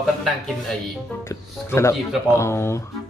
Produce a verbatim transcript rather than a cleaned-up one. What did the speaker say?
ก็นั่งกินไอ้ขนมจีบกระป๋อง อ๋อ